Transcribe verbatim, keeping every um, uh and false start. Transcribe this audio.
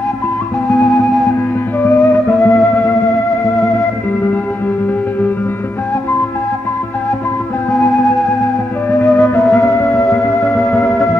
(no speech)